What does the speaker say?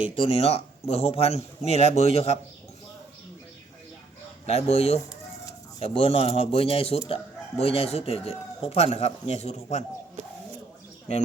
ตัวนี้เนาะเบอร์6,000มีหลายเบอร์อยู่ครับ หลายเบอร์อยู่ แต่เบอร์น้อยหอดเบอร์ใหญ่สุดอะเบอร์ใหญ่สุดเนี่ย6,000นะครับใหญ่สุด6,000